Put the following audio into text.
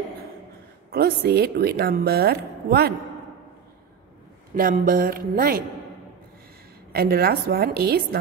Close it with number 1. Number 9. And the last one is